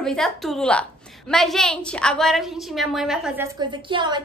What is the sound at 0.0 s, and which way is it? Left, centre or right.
A woman's voice, centre.